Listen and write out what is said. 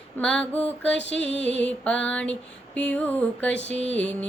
मागू कशी पाणी, पिऊ कशी.